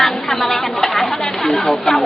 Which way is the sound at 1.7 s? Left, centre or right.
Left.